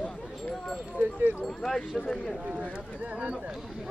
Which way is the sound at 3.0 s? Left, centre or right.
Right.